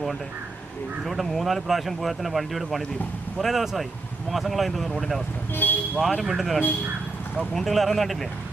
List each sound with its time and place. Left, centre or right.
1.0 s speech: centre
5.6 s speech: left
6.0 s speech: centre